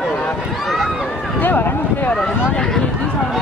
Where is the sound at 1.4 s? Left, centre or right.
Left.